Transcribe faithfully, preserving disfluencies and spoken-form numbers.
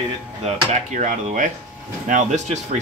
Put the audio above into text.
The back gear out of the way. Now this just frees